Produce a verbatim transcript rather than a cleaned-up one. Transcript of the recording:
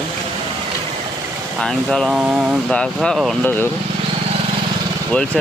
సాయంకాలం దాకా ఉండదు. హోల్సేల్.